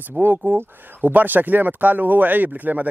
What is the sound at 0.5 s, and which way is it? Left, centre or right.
Speech, right.